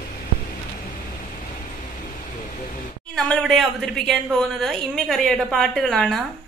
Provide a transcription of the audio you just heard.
നമ്മളിവിടെ അവതരിപ്പിക്കാൻ പോകുന്നത് ഇമ്മി കറിയയുടെ പാട്ടുകളാണ്.